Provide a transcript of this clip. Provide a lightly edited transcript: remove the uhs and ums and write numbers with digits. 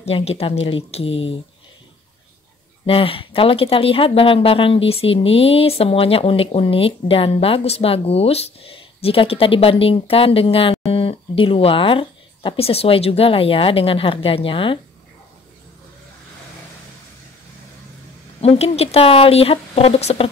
Yang kita miliki. Nah, kalau kita lihat barang-barang di sini semuanya unik-unik dan bagus-bagus jika kita dibandingkan dengan di luar, tapi sesuai juga lah ya dengan harganya. Mungkin kita lihat produk seperti